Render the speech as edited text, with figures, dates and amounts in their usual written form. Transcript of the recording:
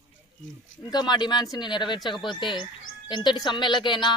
ఇంకా మా డిమాండ్స్ని నెరవేర్చకపోతే ఎంతటి సమ్మెలకైనా.